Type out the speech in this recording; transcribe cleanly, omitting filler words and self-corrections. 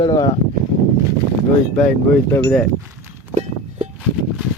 વાળા રોહિતભાઈ ને રોહિતભાઈ બધા.